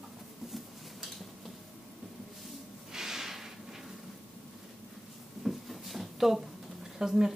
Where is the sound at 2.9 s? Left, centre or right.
Centre.